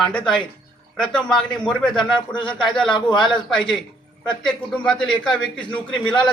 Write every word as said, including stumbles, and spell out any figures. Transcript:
मांडत आहेत. प्रथम मागणी, मोरबे धरणा पुनर्वसन कायदा लागू व्हायलाच पाहिजे. प्रत्येक कुटुंबातील एका व्यक्तीस नोकरी मिळायला.